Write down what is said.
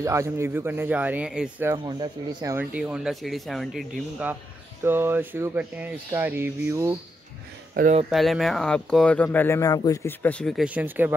आज हम रिव्यू करने जा रहे हैं इस Honda CD 70, Honda CD 70 Dream का। तो शुरू करते हैं इसका रिव्यू। तो पहले मैं आपको इसकी स्पेसिफिकेशंस के।